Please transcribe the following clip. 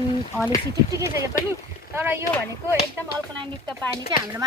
हलेसी ठिकठिकै छ यो पनि। तर यो भनेको एकदम अल्कलाइनयुक्त पानी क्या हाम्रो।